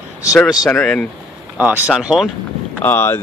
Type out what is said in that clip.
Service center in Zanjon.